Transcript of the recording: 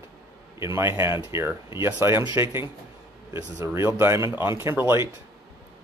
In my hand here. Yes, I am shaking. This is a real diamond on kimberlite.